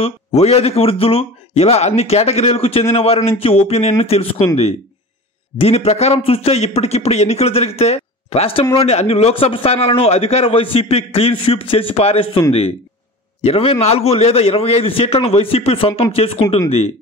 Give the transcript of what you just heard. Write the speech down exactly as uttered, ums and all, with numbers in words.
వయోధిక వృద్ధులు ఇలా అన్ని కేటగిరీలకు చెందిన వారి నుంచి ఒపీనియన్ను తెలుసుకుంది. దీని ప్రకారం చూస్తే ఇప్పటికిప్పుడు ఎన్నికలు జరిగితే రాష్ట్రంలోని అన్ని లోక్సభ స్థానాలను అధికార YCP clean sweep చేసి పారేస్తుంది. ఇరవై నాలుగు లేదా ఇరవై ఐదు సీట్లను వైసీపీ సొంతం చేసుకుంటుంది.